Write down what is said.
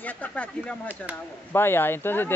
Y esta pues aquí le vamos a echar agua. Vaya, entonces.